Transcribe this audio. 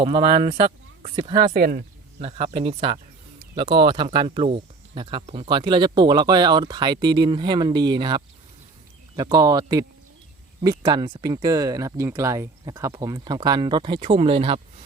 ผมประมาณสัก 15 เซนนะครับเป็นดินสระ แล้วก็ทำการปลูกนะครับ ผมก่อนที่เราจะปลูกเราก็เอาไถตีดินให้มันดีนะครับ แล้วก็ติด บิ๊กกันสปริงเกอร์นะครับยิงไกลนะครับ ผมทำการรดให้ชุ่มเลยนะครับ